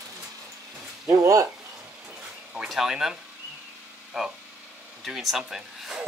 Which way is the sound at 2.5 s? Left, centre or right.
Centre.